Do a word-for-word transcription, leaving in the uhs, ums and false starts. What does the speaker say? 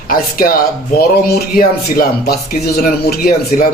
আজকে বড় মুরগি আনছিলাম, পাঁচ কেজি ওজনের মুরগি আনছিলাম।